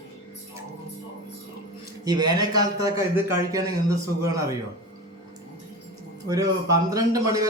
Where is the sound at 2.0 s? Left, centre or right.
Centre.